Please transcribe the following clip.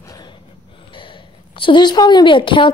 So there's probably going to be a count.